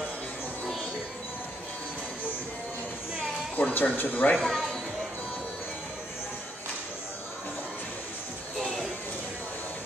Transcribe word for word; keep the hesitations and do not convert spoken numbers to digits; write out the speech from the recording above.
Quarter turn to the right.